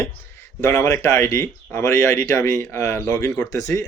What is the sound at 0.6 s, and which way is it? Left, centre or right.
Speech, left.